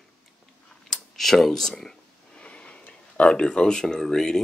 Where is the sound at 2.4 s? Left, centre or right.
Left.